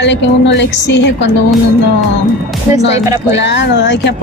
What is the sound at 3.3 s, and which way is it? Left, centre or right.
Speech, left.